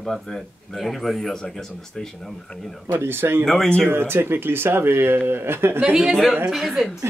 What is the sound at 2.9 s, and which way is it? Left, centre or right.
Speech, right.